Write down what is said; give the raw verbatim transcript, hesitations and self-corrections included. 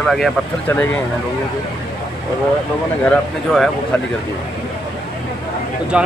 चला गया, पत्थर चले गए हैं लोगों के और लोगों ने घर अपने जो है वो खाली कर दिए हैं। तो।